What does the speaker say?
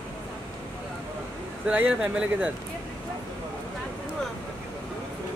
Sir आइए ना family के साथ।